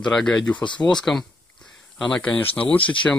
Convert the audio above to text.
Дорогая дюфа с воском. Она, конечно, лучше, чем